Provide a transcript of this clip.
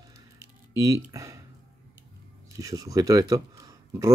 Y si yo sujeto esto,